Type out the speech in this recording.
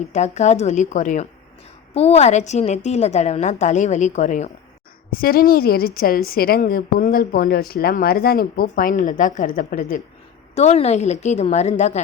விட்டால் காது வலி குறையும். பூ அரைச்சி நெத்தியில் தடவுனா தலைவலி குறையும். சிறுநீர் எரிச்சல், சிரங்கு, புண்கள் போன்றவற்றில் மருதாணி பூ பயனுள்ளதாக கருதப்படுது. தோல் நோய்களுக்கு இது மருந்தாக.